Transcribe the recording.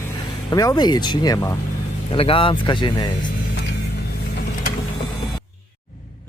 To miało być i nie ma. Elegancka ziemia jest.